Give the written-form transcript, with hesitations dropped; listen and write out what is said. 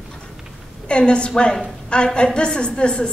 In this way. This is